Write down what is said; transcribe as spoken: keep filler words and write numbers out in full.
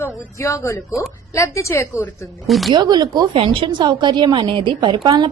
ఉద్యోగులకు లబ్ధి చేకూరుతుంది. ఉద్యోగులకు పెన్షన్ సౌకర్యం అనేది పరిపాలన.